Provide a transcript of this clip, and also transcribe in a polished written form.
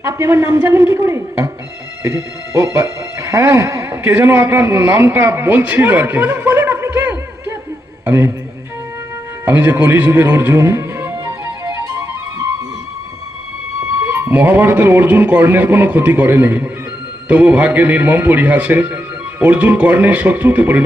আপনি আমার নাম জানলেন কি করে? হ্যাঁ, এই যে, ও হ্যাঁ, কে যেন আপনার নামটা বলছিল আর কি। বলুন বলুন, আপনি কে? কে আপনি? আমি যে কলিযুগের অর্জুন। মহাভারতের অর্জুন কর্ণের কোনো ক্ষতি করেনি, তবু ভাগ্যে নির্মম পরিহাসে অর্জুন কর্ণের শত্রুতে পরিণত।